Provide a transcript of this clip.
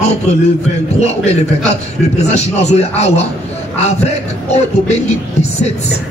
Entre le 23 ou bien le 24, le président chinois azoya awa avec oyo tobengi 17.